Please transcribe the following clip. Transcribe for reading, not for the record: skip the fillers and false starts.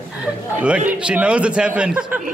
Look, she knows it's happened.